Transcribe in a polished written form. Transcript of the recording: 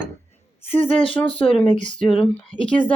Sizlere şunu söylemek istiyorum. İkizler